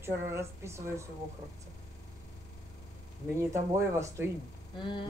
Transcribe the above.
Вчора розписуюсь у Вохровцях. Мені там Ойва стоїть.